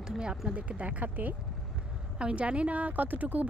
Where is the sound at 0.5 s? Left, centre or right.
Right.